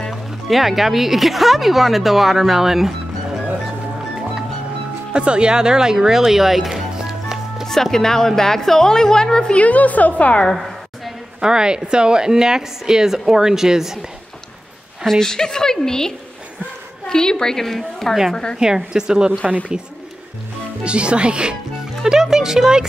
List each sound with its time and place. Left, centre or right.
0.1 s speech: centre
5.1 s speech: right; by 6.7 s centre
6.7 s music: centre
7.6 s a woman's voice: centre; by 9.7 s left
9.7 s a woman's voice: left
11.4 s speech: centre
15.0 s a woman's voice: centre
18.3 s speech: centre
18.6 s speech: centre
20.8 s speech: right
22.0 s speech: centre